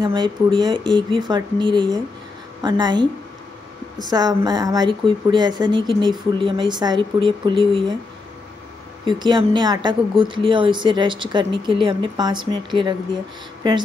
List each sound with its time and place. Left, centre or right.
0.0 s a woman's voice: centre
4.1 s a woman's voice: centre
9.0 s a woman's voice: centre